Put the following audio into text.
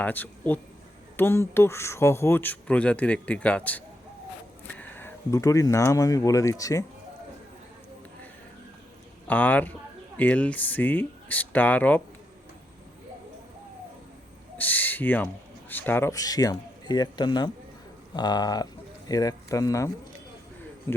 গাছ অত্যন্ত সহজ প্রজাতির একটি গাছ। দুটোরই নাম আমি বলে দিচ্ছি, RLC star of Siam, star of Siam এই একটার নাম, আর এর একটার নাম।